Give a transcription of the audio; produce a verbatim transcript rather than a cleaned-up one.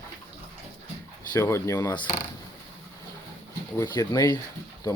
Сьогодні у нас вихідний.